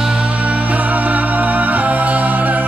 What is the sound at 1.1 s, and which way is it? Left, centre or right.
Music, right.